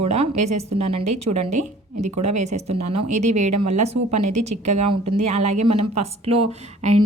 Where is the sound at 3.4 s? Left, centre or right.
Right.